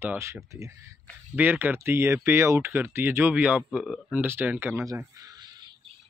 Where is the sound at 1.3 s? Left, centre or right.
Right.